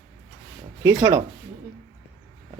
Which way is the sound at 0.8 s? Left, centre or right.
Centre.